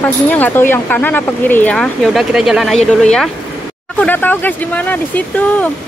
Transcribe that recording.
Pastinya nggak tahu yang kanan apa kiri ya. Ya udah kita jalan aja dulu ya. Aku udah tahu guys di mana, di situ.